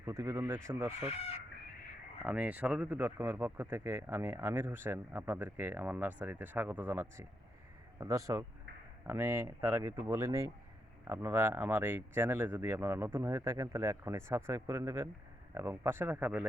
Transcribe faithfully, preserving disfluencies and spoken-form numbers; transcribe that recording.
প্রতিবেদন দেখছেন দর্শক, আমি ষড়ঋতু ডট কমের পক্ষ থেকে আমি আমির হোসেন আপনাদেরকে আমার নার্সারিতে স্বাগত জানাচ্ছি। দর্শক, আমি তার আগে একটু বলে নেই, আপনারা আমার এই চ্যানেলে যদি আপনারা নতুন হয়ে থাকেন তাহলে এক্ষুনি সাবস্ক্রাইব করে নেবেন এবং পাশে রাখা বেল।